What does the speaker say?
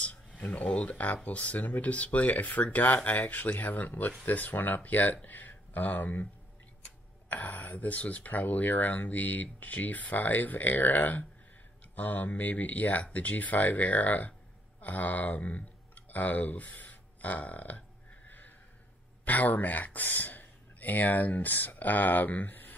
An old Apple Cinema Display. I forgot I actually haven't looked this one up yet. This was probably around the G5 era. Maybe, yeah, the G5 era of Power Macs. And